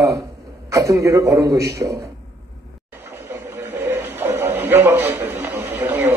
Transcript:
같은 길을 걸은 것이죠. 됐는데 이명박 전 대통령.